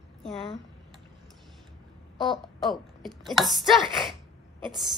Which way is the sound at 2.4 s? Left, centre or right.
Centre.